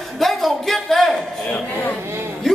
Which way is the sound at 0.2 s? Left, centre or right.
Centre.